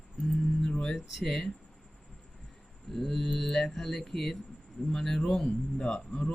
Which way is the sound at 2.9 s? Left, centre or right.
Centre.